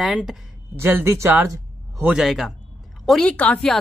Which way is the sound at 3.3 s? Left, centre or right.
Centre.